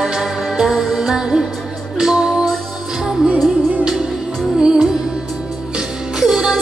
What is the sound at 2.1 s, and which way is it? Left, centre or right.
Music, right.